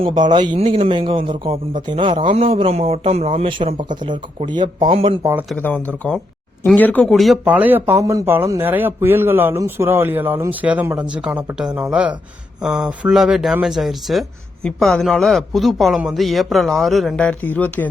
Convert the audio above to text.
உங்கள் பாலா. இன்றைக்கி நம்ம எங்கே வந்திருக்கோம் அப்படின்னு பார்த்தீங்கன்னா, ராமநாதபுரம் மாவட்டம் ராமேஸ்வரம் பக்கத்தில் இருக்கக்கூடிய பாம்பன் பாலத்துக்கு தான் வந்திருக்கோம். இங்கே இருக்கக்கூடிய பழைய பாம்பன் பாலம் நிறைய புயல்களாலும் சூறாவளிகளாலும் சேதமடைஞ்சு காணப்பட்டதுனால ஃபுல்லாகவே டேமேஜ் ஆயிருச்சு. இப்போ அதனால புது பாலம் வந்து ஏப்ரல் 6, 2025.